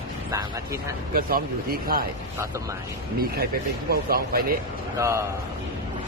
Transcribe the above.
3 อาทิตย์ฮะ ก็ซ้อมอยู่ที่ค่าย สอสมหมาย มีใครไปเป็นผู้ซ้อมไฟต์นี้ ก็